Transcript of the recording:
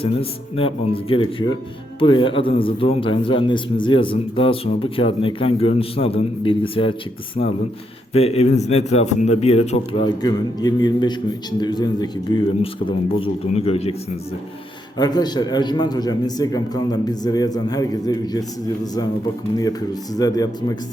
Ne yapmanız gerekiyor? Buraya adınızı, doğum tarihinizi, anne isminizi yazın. Daha sonra bu kağıdın ekran görüntüsünü alın, bilgisayar çıktısını alın ve evinizin etrafında bir yere toprağa gömün. 20-25 gün içinde üzerinizdeki büyü ve muskaların bozulduğunu göreceksinizdir. Arkadaşlar, Ercüment Hocam Instagram kanalından bizlere yazan herkese ücretsiz yıldızname bakımını yapıyoruz. Sizler de yaptırmak